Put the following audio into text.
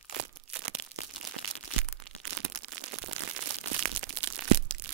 (no speech)